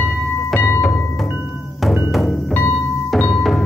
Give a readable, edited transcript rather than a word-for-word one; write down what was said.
(no speech)